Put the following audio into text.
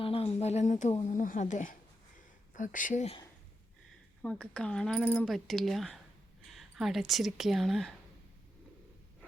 ആണ് അമ്പലം എന്ന് തോന്നുന്നു. അതെ, പക്ഷേ നമുക്ക് കാണാനൊന്നും പറ്റില്ല, അടച്ചിരിക്കുകയാണ്.